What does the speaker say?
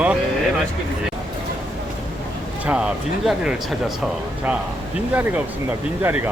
네, 맛있게 드세요. 자, 빈자리를 찾아서. 자, 빈자리가 없습니다. 빈자리가.